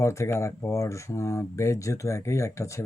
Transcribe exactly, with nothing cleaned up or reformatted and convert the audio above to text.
পাওয়ার থেকে আর এক পাওয়ার বেজ যেহেতু একই, একটা।